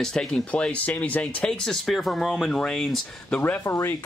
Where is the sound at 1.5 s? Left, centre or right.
Centre.